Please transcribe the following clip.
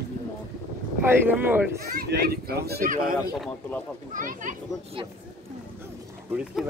Aí, amor. Se vier de carro, você para. Sua moto lá pra vir conhecer tudo aqui, ó. Por isso que